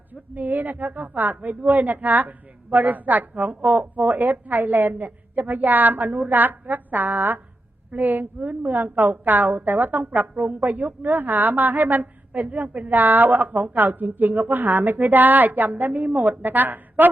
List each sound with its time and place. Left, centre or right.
0.1 s a woman's voice: right